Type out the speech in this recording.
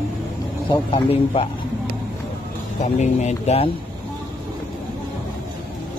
Sop kambing, Pak. Kambing Medan.